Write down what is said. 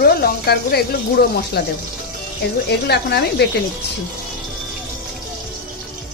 লঙ্কার গুঁড়ো, এগুলো গুঁড়ো মশলা দেবো। এগুলো এখন আমি বেটে নিচ্ছি।